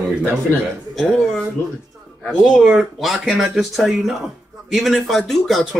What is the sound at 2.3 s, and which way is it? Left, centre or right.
Speech, centre.